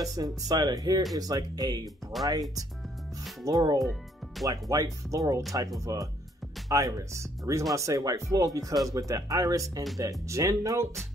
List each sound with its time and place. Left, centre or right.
0.0 s speech: right
2.1 s speech: centre
3.4 s speech: right